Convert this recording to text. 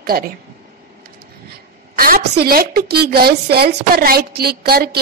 करें। आप सिलेक्ट की गए सेल्स पर राइट क्लिक करके।